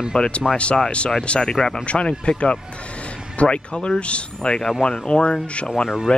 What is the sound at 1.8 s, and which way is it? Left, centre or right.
Speech, left.